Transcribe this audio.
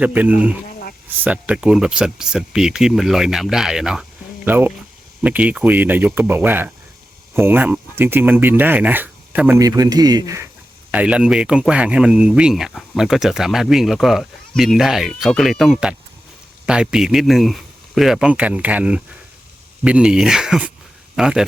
จะเป็น น่ารัก สัตว์ตระกูลแบบสัตว์ปีกที่มันลอยน้ำได้อะเนาะแล้วเมื่อกี้คุยนายกก็บอกว่า หงส์อะจริง ๆ มันบินได้นะ ถ้ามันมีพื้นที่ไอ้รันเวย์กว้างๆให้มันวิ่งอ่ะ มันก็จะสามารถวิ่งแล้วก็บินได้ เขาก็เลยต้องตัดปลายปีกนิดนึง เพื่อป้องกันการบินหนีนะครับเนาะแต่